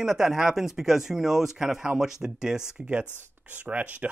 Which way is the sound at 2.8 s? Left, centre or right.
Right.